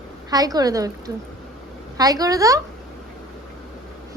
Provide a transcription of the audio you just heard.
High করে দাও একটু, হাই করে দাও।